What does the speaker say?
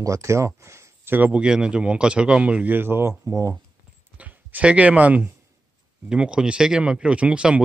것 같아요. 제가 보기에는 좀 원가 절감을 위해서 뭐 3개만, 리모컨이 3개만 필요하고 중국산.